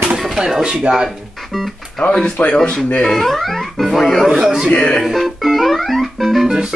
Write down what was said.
We're playing Oshigaden. I always just play Ocean Dead before you Ocean get it. Just